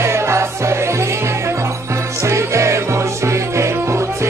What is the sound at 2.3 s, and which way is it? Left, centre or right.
Music, right.